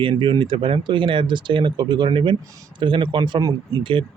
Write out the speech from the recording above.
বিএনবিও নিতে পারেন। তো এখানে অ্যাড্রেসটা এখানে কপি করে নেবেন। তো এখানে কনফার্ম গেট।